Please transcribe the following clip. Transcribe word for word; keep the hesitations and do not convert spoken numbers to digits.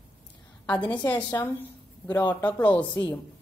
അതിനുശേഷം grotto close ചെയ്യും.